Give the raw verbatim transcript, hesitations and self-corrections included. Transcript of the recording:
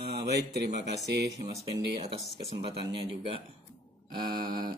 Uh, baik, terima kasih Mas Pendi atas kesempatannya juga. Uh,